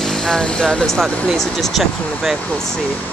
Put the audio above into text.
And looks like the police are just checking the vehicle to see.